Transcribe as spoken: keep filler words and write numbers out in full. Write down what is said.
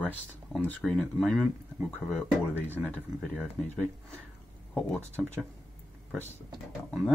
Rest on the screen at the moment. We'll cover all of these in a different video if needs be. Hot water temperature, press that one there.